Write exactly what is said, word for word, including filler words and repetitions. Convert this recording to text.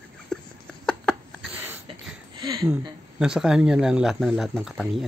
Hmm. Nasa kanya lang lahat ng lahat ng katangian.